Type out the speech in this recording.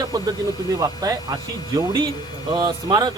पद्धतीनं तुम्ही वागताय. अशी जेवढी स्मारक.